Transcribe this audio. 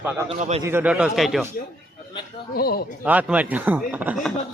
કાકાનો પછી સીધો ડોટો જ કાઢ્યો હાથમાં જ.